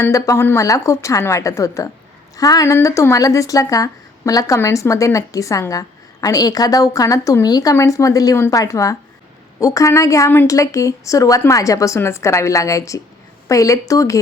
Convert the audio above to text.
आनंद पाहून मला खूप छान वाटत होतं. हा आनंद तुम्हाला दिसला का? मला कमेंट्समध्ये नक्की सांगा आणि एखादा उखाणा तुम्हीही कमेंट्समध्ये लिहून पाठवा. उखाणा घ्या म्हटलं की सुरुवात माझ्यापासूनच करावी लागायची. पहिले तू घे.